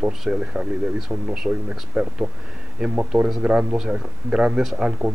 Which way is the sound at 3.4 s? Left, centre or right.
Right.